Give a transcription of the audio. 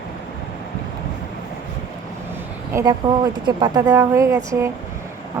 এই দেখো ওইদিকে পাতা দেওয়া হয়ে গেছে।